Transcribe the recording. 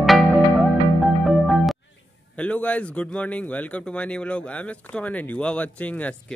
Hello guys, good morning, welcome to my new vlog. I am SK and you are watching SK.